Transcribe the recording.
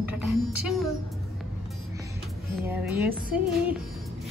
102. Here you see.